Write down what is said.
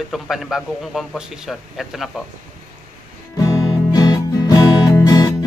Itong panibago kong composition. Ito na po.